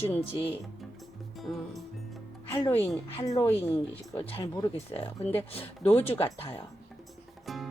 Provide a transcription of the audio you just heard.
로즈인지 할로윈인지 잘 모르겠어요. 근데 로즈 같아요.